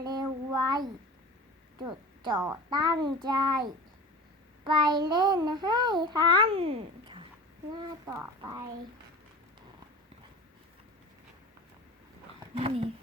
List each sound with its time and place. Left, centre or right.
0.0 s child singing: centre
1.8 s a child's voice: centre
12.5 s speech: centre